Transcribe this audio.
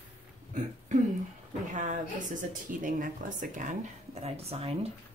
We have, this is a teething necklace again that I designed.